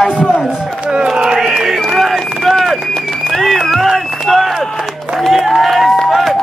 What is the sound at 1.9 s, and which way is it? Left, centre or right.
Run, centre.